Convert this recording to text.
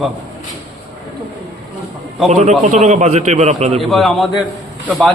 কত টাকা বাজেট এবার আপনাদের? এবার আমাদের।